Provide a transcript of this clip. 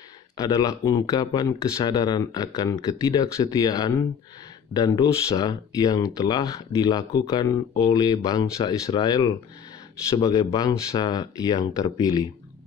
adalah ungkapan kesadaran akan ketidaksetiaan dan dosa yang telah dilakukan oleh bangsa Israel sebagai bangsa yang terpilih.